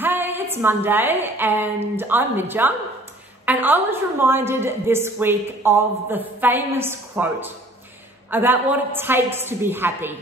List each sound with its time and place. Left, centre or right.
0.0 s a woman's voice: centre